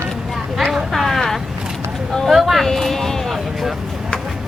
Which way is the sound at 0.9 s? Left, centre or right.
Centre.